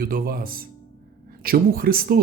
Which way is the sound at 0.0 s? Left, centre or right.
Right.